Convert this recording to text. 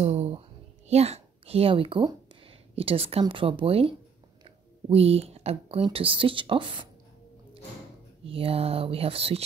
So yeah, here we go. It has come to a boil. We are going to switch off. Yeah, we have switched.